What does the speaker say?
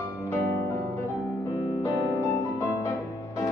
(no speech)